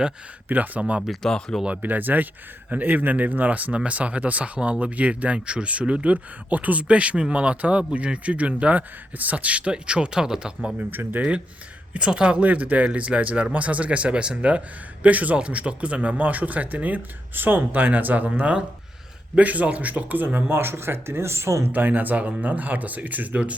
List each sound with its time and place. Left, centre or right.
0.4 s speech: right
1.2 s speech: centre
1.8 s speech: right; by 10.7 s centre
10.8 s speech: right
11.2 s speech: right
21.7 s speech: right